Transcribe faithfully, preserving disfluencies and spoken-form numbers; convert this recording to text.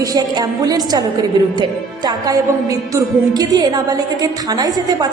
এক অ্যাম্বুলেন্স চালকের বিরুদ্ধে। টাকা এবং মৃত্যুর হুমকি দিয়ে নাবালিকাকে থানায় যেতে বাধা।